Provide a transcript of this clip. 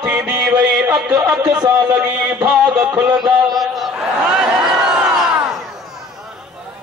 ٿيندي وئي، اک اک سان لڳي، ڀاڳ کلندا.